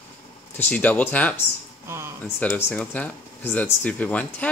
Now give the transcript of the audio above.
Because she double taps instead of single tap. Because that stupid one. Tap.